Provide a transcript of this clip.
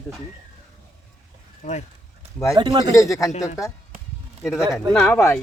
ভাই। ভাই, এই যে খান একটা, এটা দেখাই। না ভাই।